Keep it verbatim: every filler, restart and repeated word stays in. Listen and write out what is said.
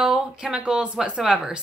No chemicals whatsoever.